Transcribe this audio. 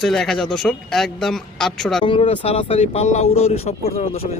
1000 দর্শক, একদম 800 টাকা। সারাসারি পাল্লা উড়াউড়ি সব করতে পারবেন দর্শক।